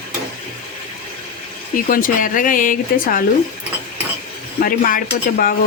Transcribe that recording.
ఇవి కొంచెం ఎర్రగా ఏగితే చాలు, మరి మాడిపోతే బాగో.